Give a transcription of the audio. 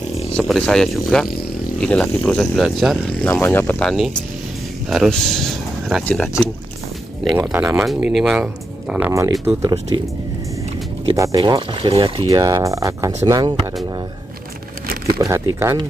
Seperti saya juga, ini lagi proses belajar, namanya petani harus rajin-rajin nengok tanaman, minimal tanaman itu terus kita tengok, akhirnya dia akan senang karena diperhatikan.